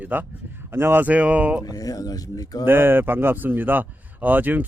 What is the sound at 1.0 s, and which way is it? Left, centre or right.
Speech, right.